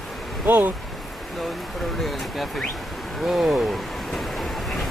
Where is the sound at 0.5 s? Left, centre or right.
Right.